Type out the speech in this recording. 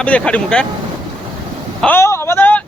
દેખાડી મૂકે. હો, હવે.